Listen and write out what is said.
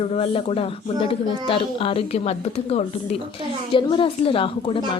వల్ల కూడా ముందడుగు వేస్తారు. ఆరోగ్యం అద్భుతంగా ఉంటుంది. జన్మరాశిలో రాహు కూడా.